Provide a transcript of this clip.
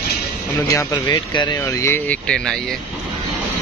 हम लोग यहाँ पर वेट कर रहे हैं और ये एक ट्रेन आई है।